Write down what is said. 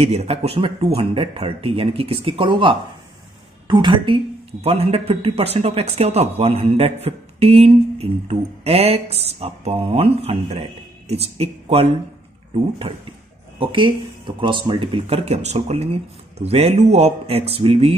ये दे रखा है क्वेश्चन में 230, यानी कि किसके इक्वल होगा 230। 150% ऑफ x क्या होता है 115 into x upon 100 is equal to 30। Okay, तो क्रॉस मल्टीपल करके हम सॉल्व कर लेंगे। तो value of x will be